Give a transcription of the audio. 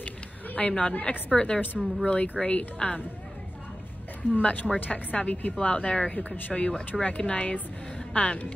I am not an expert. There are some really great, much more tech savvy people out there who can show you what to recognize.